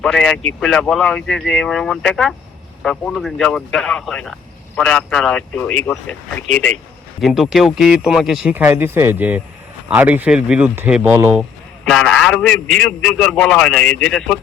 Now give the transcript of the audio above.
পরে আর কি খুলে বলা হয়েছে যে এমন এমন টাকা বা 15 দিন যাবত দেওয়া হয় না, পরে আপনারা একটু ই করছেন আর কি, এটাই। কিন্তু কেউ কি তোমাকে শিখায় দিছে যে আরিফের বিরুদ্ধে বলো? না না, আর বিরুদ্ধে তো আর বলা হয় না, যেটা সত্যি।